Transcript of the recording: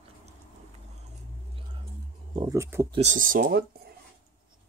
I'll just put this aside.